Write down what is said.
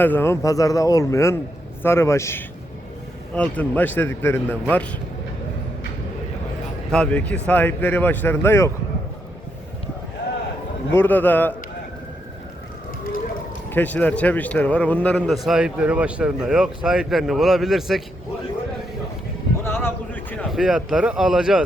Her zaman pazarda olmayan sarıbaş, altınbaş dediklerinden var. Tabii ki sahipleri başlarında yok. Burada da keçiler, çebişler var. Bunların da sahipleri başlarında yok. Sahiplerini bulabilirsek fiyatları alacağız.